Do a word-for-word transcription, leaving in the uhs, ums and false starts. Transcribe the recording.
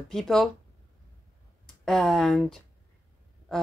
People. And.